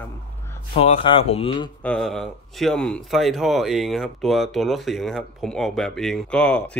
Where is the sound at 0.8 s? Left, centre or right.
Left.